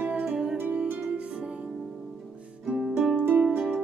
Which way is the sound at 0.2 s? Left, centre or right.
Centre.